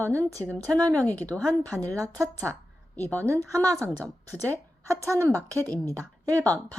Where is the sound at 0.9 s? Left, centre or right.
Left.